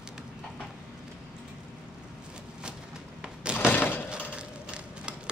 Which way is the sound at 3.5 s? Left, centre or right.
Left.